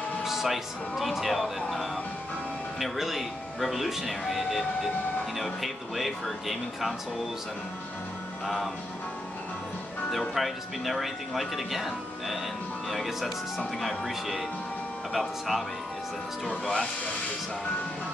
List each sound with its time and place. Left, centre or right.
0.2 s speech: centre
2.8 s speech: centre
10.3 s speech: centre
16.4 s speech: centre